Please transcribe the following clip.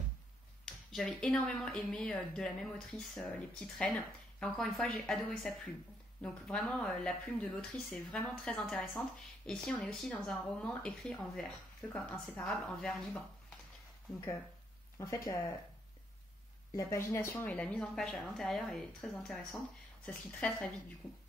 J'avais énormément aimé de la même autrice Les Petites Reines. Et encore une fois, j'ai adoré sa plume. Donc vraiment, la plume de l'autrice est vraiment très intéressante. Et ici, on est aussi dans un roman écrit en vers, un peu comme Inséparable, en vers libre. Donc en fait, la pagination et la mise en page à l'intérieur est très intéressante. Ça se lit très très vite du coup.